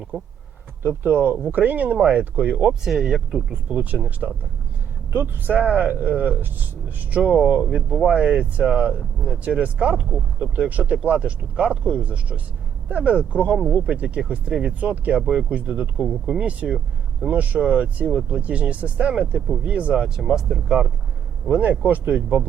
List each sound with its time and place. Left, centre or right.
0.1 s speech: centre
0.8 s speech: right
2.8 s speech: centre
3.5 s speech: right
4.2 s speech: centre
5.1 s speech: right
7.2 s speech: centre
16.7 s a sound: centre
17.3 s speech: right; by 20.6 s centre
21.5 s speech: right